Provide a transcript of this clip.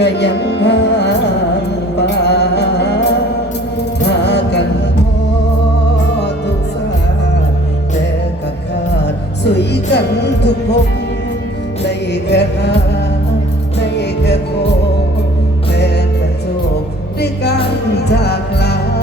ก็ยังหา ป่า หากันพอ ทุกสา แต่ก็ขาดสุยกันทุกภพ ได้แค่หา ได้แค่พบแต่ก็จบด้วยการจากลา